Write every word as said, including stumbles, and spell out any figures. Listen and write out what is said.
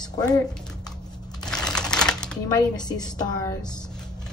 Squirt. And you might even see stars.